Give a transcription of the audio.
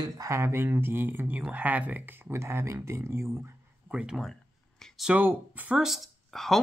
Having the new Havik, with having the new Great One. So first, how